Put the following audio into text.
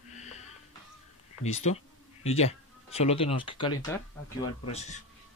Listo. Y ya, solo tenemos que calentar. Aquí va el proceso.